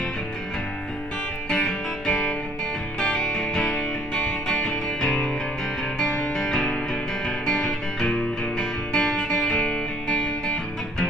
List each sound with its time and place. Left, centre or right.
1.5 s music: centre